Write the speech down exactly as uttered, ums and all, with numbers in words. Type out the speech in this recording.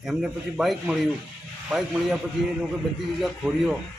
એમને પછી બાઇક મળ્યું. બાઇક મળ્યા પછી એ લોકો બધી જગ્યા ખોડ્યો.